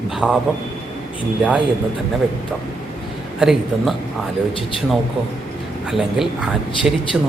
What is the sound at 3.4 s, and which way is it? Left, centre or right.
Speech, centre.